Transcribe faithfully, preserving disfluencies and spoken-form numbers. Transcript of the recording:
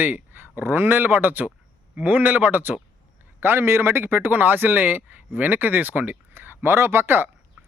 రెండు నెలలు పట్టొచ్చు, మూడు నెలలు పట్టొచ్చు, కానీ మీరు మట్టికి పెట్టుకున్న ఆశల్ని వెనక్కి తీసుకోండి. మరో పక్క.